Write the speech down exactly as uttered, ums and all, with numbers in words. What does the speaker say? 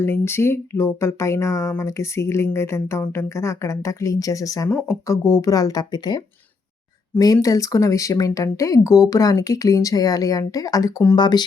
నుంచి లోపల పైన మనకి సీలింగ్ ఇదంతా ఉంటుంది కదా! అక్కడంతా క్లీన్ చేసేసాము. ఒక్క గోపురాలు తప్పితే. మేము తెలుసుకున్న విషయం ఏంటంటే, గోపురానికి క్లీన్ చేయాలి అంటే అది కుంభాభిషేకం.